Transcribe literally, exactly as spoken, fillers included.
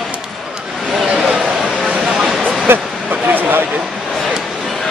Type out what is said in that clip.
Og prisen her igen.